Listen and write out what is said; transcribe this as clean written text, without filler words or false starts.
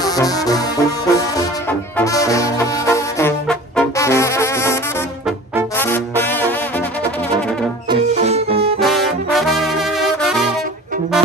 (no speech)